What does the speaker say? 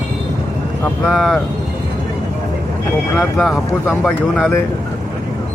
आपला कोकणातला हापूस आंबा घेऊन आले.